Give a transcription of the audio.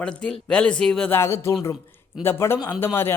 படத்தில் வேலை செய்வதாக தோன்றும். இந்த படம் அந்த மாதிரி.